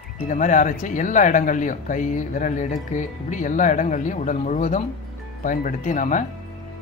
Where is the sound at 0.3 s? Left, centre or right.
Left.